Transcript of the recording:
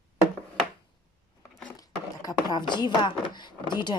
Taka prawdziwa DJ.